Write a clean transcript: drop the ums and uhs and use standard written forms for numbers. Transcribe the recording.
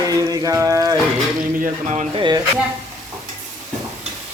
ఏమేమి చేస్తున్నామంటే.